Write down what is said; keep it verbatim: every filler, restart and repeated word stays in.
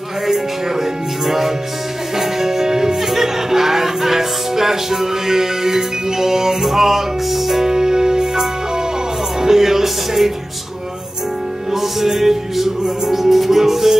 Pain-killing drugs, and especially warm hugs. We'll save you, squirrel. We'll save you. We'll save.